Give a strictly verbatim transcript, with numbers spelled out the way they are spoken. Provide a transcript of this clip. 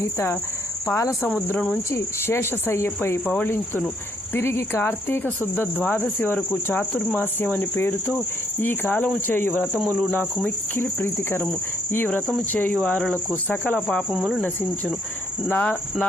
సహిత పాల సముద్రం నుంచి శేషశయ్యపై పవళింతును. తిరిగి కార్తీక శుద్ధ ద్వాదశి వరకు చాతుర్మాస్యమని పేరుతో ఈ కాలము చేయు వ్రతములు నాకు మిక్కిలి ప్రీతికరము. ఈ వ్రతము చేయు వారులకు సకల పాపములు నశించును. నా నా.